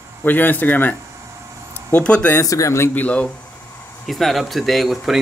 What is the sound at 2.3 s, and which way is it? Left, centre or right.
Speech, left.